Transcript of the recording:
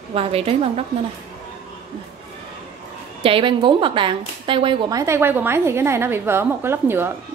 Và vị trí băng đất nữa này. Chạy bằng 4 bạc đạn. Tay quay của máy thì cái này nó bị vỡ một cái lớp nhựa.